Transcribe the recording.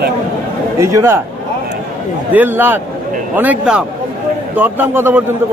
এই জোড়া 1.5 লাখ, অনেক দাম। দরদাম কত পর্যন্ত?